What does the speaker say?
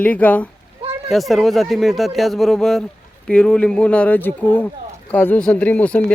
मल्लिका या सर्व जाती मिळतात. त्याचबरोबर पेरू, लिंबू, नारळ, चिकू, काजू, संत्री, मोसंबी.